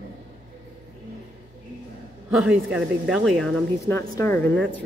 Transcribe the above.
Oh, he's got a big belly on him. He's not starving, that's for